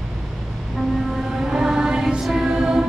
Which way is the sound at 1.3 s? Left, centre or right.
Centre.